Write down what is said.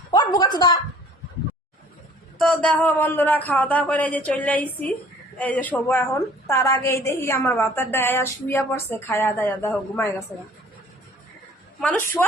ওর বোকা চোদা। তো দেখো বন্ধুরা, খাওয়া দাওয়া করে এই যে চলে আইছি, এই যে শোবো এখন। তার আগে এই দেখি আমার বাতার ডায়া শুইয়া পড়ছে, খায়া দায়া দেখো ঘুমায় গেছে। মানুষ শুয়া।